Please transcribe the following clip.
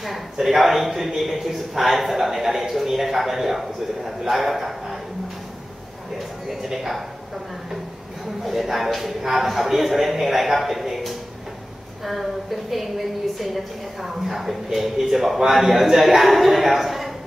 ค่ะ สวัสดีครับวันนี้คลิปนี้เป็นคลิปสุดท้ายสำหรับในการเรียนช่วงนี้นะครับแล้วเดี๋ยวคุณสุจะไปทำธุระก็กลับมาอีกประมาณเดือนสองเดือนใช่ไหมครับ ประมาณ ขอเดินทางโดยสวัสดิภาพนะครับวันนี้จะเล่นเพลงอะไรครับเป็นเพลง เป็นเพลง When You Say Nothing at All ครับเป็นเพลงที่จะบอกว่าเดี๋ยวเจอกันนะครับ ใช่.